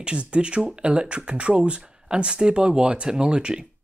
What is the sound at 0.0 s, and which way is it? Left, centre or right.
Speech, right.